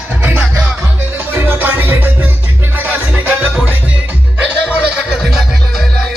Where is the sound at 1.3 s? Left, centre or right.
Right.